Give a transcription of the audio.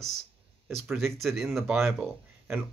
is predicted in the Bible, and